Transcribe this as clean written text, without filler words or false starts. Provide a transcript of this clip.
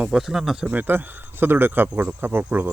ಫಸಲನ್ನು ಸಮೇತ ಸದೃಢ ಕಾಪಾಡ್ಕೊಳ್ಬೋದು.